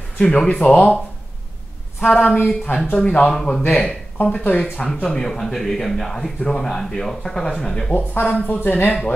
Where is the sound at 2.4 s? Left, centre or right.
Left.